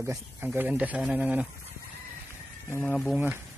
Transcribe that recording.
Ang gaganda sana ng ano, ng mga bunga.